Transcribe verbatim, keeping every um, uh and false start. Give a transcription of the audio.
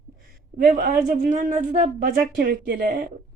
Ve ayrıca bunların adı da bacak kemikleri.